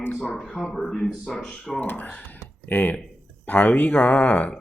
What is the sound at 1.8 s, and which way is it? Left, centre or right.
Speech, left.